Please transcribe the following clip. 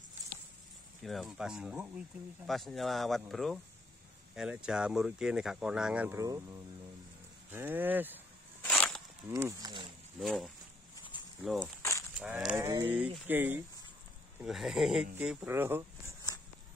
Iki lho pas nyelawat, Bro. Elek jamur iki gak konangan, Bro. Wes. Lho. Lho. Iki. Iki, Bro.